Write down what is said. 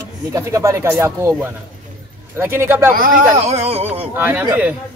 Nikafika pale Kariakoo bwana. Lakini kabla ya kufika Oye, oye, oye. Ah, niambie.